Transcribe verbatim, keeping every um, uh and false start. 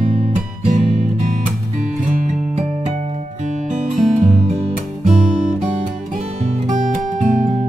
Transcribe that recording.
(no speech)